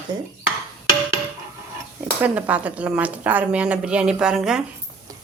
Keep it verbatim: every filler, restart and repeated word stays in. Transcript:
இப்போ இந்த பாத்திரத்தில் மாற்றிட்டு அருமையான பிரியாணி பாருங்கள்.